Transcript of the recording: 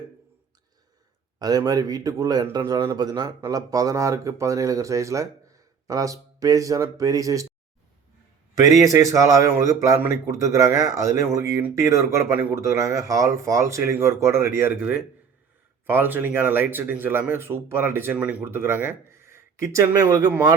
அதே மாதிரி வீட்டுக்குள்ளே என்ட்ரன்ஸ் ஆனது பார்த்தீங்கன்னா நல்லா 16க்கு 17ங்கிற சைஸில் நல்லா ஸ்பேஸான பெரிய சைஸ் ஹாலாகவே உங்களுக்கு பிளான் பண்ணி கொடுத்துருக்குறாங்க. அதுலேயும் உங்களுக்கு இன்டீரியர் ஒர்க் கூட பண்ணி கொடுத்துருக்காங்க. Hall fall ceiling work கூட ரெடியாக இருக்குது. ஃபால் சீலிங்கான லைட் செட்டிங்ஸ் எல்லாமே சூப்பராக டிசைன் பண்ணி கொடுத்துருக்குறாங்க. கிச்சனுமே உங்களுக்கு.